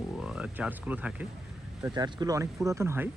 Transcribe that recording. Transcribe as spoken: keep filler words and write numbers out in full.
চার্চগুলো থাকে। তো চার্চগুলো অনেক পুরাতন হয়।